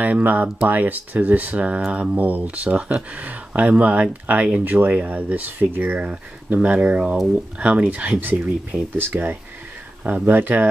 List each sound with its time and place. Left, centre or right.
0.0 s speech: right
8.9 s speech: right